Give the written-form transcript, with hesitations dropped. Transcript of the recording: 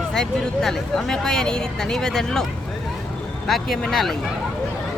સાહેબ વિરુદ્ધ ના લે. અમે કહીએ ને એ રીતના નિવેદન લો, બાકી અમે ના લઈએ.